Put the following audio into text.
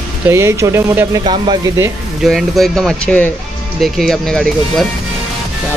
तो यही छोटे मोटे अपने काम बाकी थे जो एंड को एकदम अच्छे देखेंगे अपने गाड़ी के ऊपर। तो।